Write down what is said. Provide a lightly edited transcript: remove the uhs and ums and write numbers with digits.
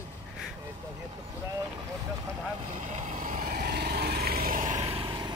तो ये तो पूरा।